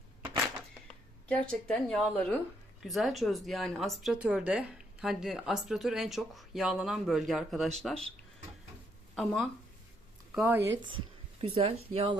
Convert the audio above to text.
Gerçekten yağları güzel çözdü. Yani aspiratörde, hani aspiratör en çok yağlanan bölge arkadaşlar. Ama gayet güzel yağları.